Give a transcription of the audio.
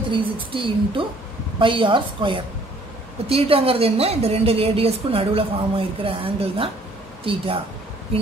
360 into pi r square. இப்போ தீட்டாங்கிறது என்ன? இந்த ரெண்டு ரேடியஸ்க்கும் நடுவில் ஃபார்ம் ஆகிருக்கிற ஆங்கிள் தான் தீட்டா.